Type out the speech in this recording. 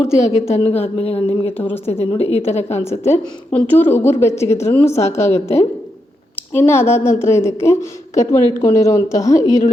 ಪೂರ್ತಿಯಾಗಿ ತಣ್ಣಗಾದ್ಮೇಲೆ ನಾನು ನಿಮಗೆ ತೋರಿಸ್ತಿದ್ದೀನಿ ನೋಡಿ, ಈ ಥರ ಕಾಣಿಸುತ್ತೆ. ಒಂಚೂರು ಉಗುರು ಬೆಚ್ಚಗಿದ್ರೂ ಸಾಕಾಗುತ್ತೆ. ಇನ್ನು ಅದಾದ ನಂತರ ಇದಕ್ಕೆ ಕಟ್ ಮಾಡಿ ಇಟ್ಕೊಂಡಿರುವಂತಹ ಈರುಳ್ಳಿ.